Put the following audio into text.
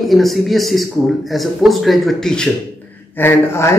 In a CBSE school as a postgraduate teacher, and I